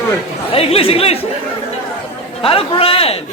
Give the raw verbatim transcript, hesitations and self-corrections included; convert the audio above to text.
English, English. Hello friend.